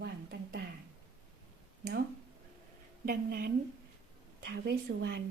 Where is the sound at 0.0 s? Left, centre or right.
Right.